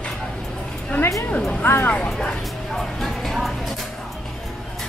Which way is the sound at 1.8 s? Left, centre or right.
Left.